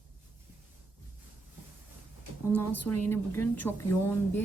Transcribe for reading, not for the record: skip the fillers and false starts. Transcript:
Ondan sonra yine bugün çok yoğun bir